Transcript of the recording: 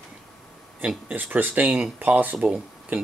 In as pristine possible